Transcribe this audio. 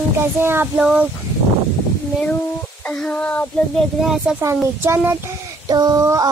कैसे हैं आप लोग? मैं हूँ, हाँ, आप लोग देख रहे हैं ऐसा फैमिली चैनल। तो।